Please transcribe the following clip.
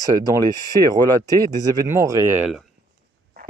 Dans les faits relatés des événements réels.